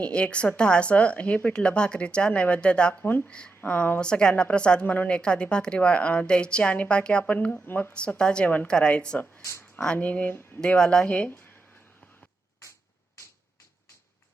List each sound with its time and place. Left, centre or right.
0.0 s a woman's voice: centre
4.0 s a woman's voice: centre
9.5 s a sound: left
9.8 s speech: centre
10.6 s a woman's voice: centre